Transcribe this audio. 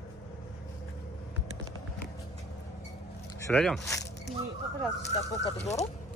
Сюда идем? Ну, пожалуйста, по коридору.